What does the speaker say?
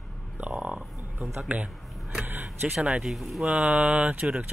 Đó, công tắc đèn. Chiếc xe này thì cũng chưa được.